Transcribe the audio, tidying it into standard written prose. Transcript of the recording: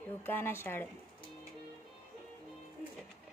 ലൂക്കാന ഷാഡ്.